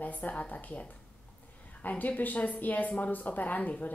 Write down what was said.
Messer attackiert. Ein typisches IS-Modus operandi, würde